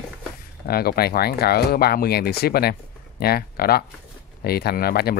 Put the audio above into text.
Cục này khoảng cỡ 30.000 tiền ship anh em nha, cỡ đó thì thành 350.